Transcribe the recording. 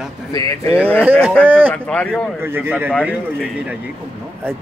Sí, en su santuario. Yo llegué a ir allí, cómo no.